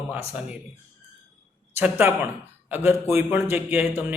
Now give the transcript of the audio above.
આસાની રહે. છતાં પણ અગર કોઈ પણ જગ્યાએ તમને